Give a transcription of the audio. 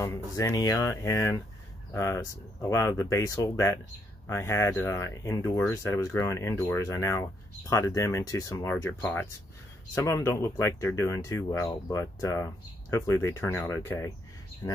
Zinnia and a lot of the basil that I had indoors, that I was growing indoors. I now potted them into some larger pots. Some of them don't look like they're doing too well, but hopefully they turn out okay. And